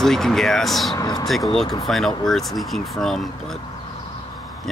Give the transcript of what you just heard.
Leaking gas. You have to take a look and find out where it's leaking from, but.